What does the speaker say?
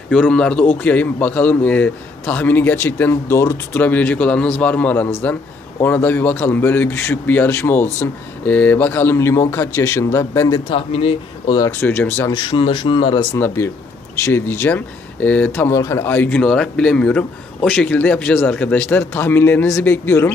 Yorumlarda okuyayım. Bakalım tahmini gerçekten doğru tutturabilecek olanınız var mı aranızdan? Ona da bir bakalım. Böyle küçük bir yarışma olsun. Bakalım limon kaç yaşında? Ben de tahmini olarak söyleyeceğim size. Hani şununla şunun arasında bir şey diyeceğim. Tam olarak hani ay gün olarak bilemiyorum. O şekilde yapacağız arkadaşlar. Tahminlerinizi bekliyorum.